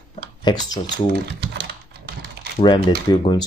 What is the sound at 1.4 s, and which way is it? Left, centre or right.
Typing, right.